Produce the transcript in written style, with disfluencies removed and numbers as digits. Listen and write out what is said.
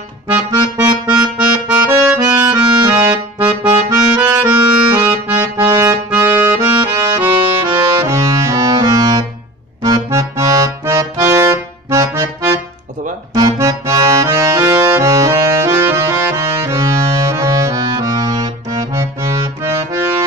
অথবা।